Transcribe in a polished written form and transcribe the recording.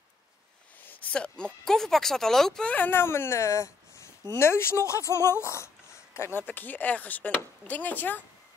Zo, mijn kofferbak staat al open. En nou mijn neus nog even omhoog. Kijk, dan heb ik hier ergens een dingetje.